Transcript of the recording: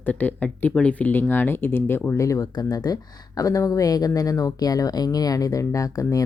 അടിപൊളി ഫില്ലിംഗാണ് ഇതിന്റെ ഉള്ളിൽ വെക്കുന്നത്. അപ്പോൾ നമുക്ക് വേഗം തന്നെ നോക്കിയാലോ എങ്ങനെയാണ് ഇത് ഉണ്ടാക്കുന്നത്.